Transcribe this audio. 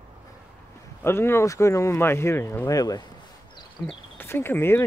I don't know what's going on with my hearing lately. I think I'm hearing.